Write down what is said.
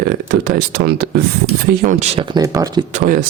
Tutaj stąd wyjąć jak najbardziej, to jest.